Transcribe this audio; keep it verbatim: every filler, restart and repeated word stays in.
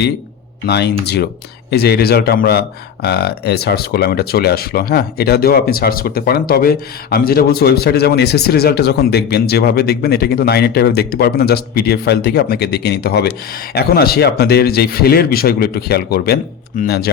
Nine zero. এই যে এই রেজাল্ট আমরা সার্চ করলাম, এটা চলে আসলো। হ্যাঁ, এটা দিয়েও আপনি সার্চ করতে পারেন। তবে আমি যেটা বলছি, ওয়েবসাইটে যেমন এসএসসি রেজাল্টটা যখন দেখবেন, যেভাবে দেখবেন, এটা কিন্তু নাইন এইটটা এভাবে দেখতে পারবেন না, just PDF file থেকে আপনাকে দেখে নিতে হবে। এখন আসি আপনাদের যেই ফেলের বিষয়গুলো একটু খেয়াল করবেন।